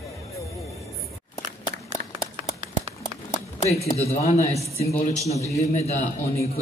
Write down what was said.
5 do 12, simbolično vrijeme da oni koji